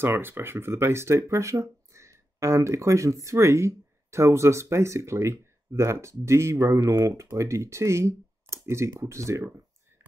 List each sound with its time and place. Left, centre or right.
0.0 s speech: right